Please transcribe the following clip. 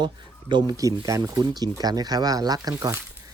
ดมกลิ่นกันคุ้นกลิ่นกันคล้ายๆว่ารักกันก่อน